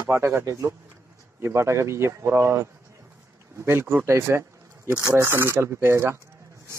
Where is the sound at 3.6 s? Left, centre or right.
Right.